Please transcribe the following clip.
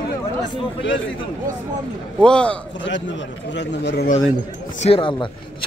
و خرج عندنا برا، خرج عندنا برا باغينا. سير على الله.